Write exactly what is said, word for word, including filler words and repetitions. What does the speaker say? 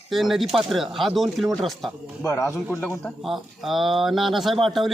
ते नदीपात्र हा दोन किलोमीटर रस्ता. बरं, अजून कुठला कोणता? अ, अ, नानासाहेब आठवले.